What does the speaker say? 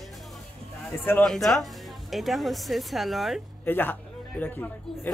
এই সালোয়ারটা, এটা হচ্ছে সালোয়ার। এই যে এটা কি?